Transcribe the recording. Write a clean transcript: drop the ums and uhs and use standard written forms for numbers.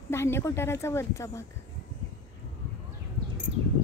धान्य कोठाराचा वरचा भाग.